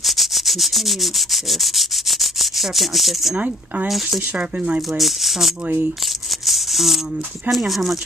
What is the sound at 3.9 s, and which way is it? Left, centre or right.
Speech, centre.